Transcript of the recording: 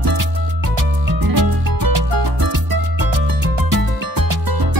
(no speech)